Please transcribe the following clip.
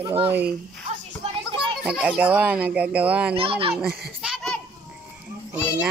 Roy. Nag-agawa, nag-agawa. Ayan na.